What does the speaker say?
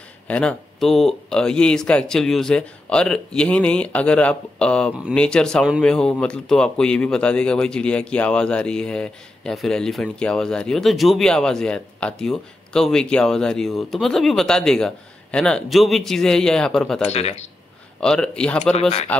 है ना। तो ये इसका एक्चुअल यूज़ है। और यही नहीं, अगर आप नेचर साउंड में हो मतलब, तो आपको ये भी बता देगा भाई चिड़िया की आवाज़ आ रही है या फिर एलिफेंट की आवाज़ आ रही हो, तो जो भी आवाज़ें आती हो, कौवे की आवाज़ आ रही हो, तो मतलब ये बता देगा, है ना। जो भी चीज़ें हैं ये यहाँ पर बता देगा। और यहाँ पर बस आप।